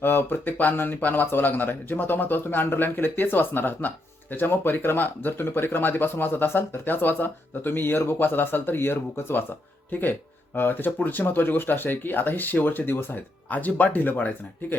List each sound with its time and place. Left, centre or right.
0.0 s speech: left